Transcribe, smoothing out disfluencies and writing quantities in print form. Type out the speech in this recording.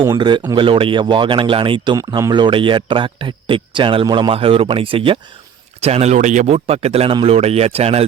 ஒன்று உங்களுடைய வாகனங்கள் அனைத்தும் நம்மளுடைய Tractor Tech channel மூலமாக விற்பனை செய்ய சேனலுடைய போட் பக்கத்தில் நம்மளுடைய சேனல்.